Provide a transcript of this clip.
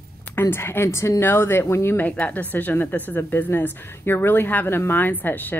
And to know that when you make that decision that this is a business, you're really having a mindset shift.